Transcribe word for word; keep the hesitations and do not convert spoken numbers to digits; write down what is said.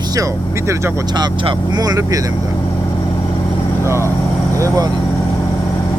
밑에를 잡고 착착 구멍을 넓혀야 됩니다. 자, 네 마리.